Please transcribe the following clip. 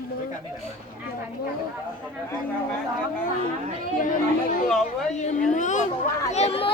ด้วยกันนี่แหละมา ไม่กลัวเว้ย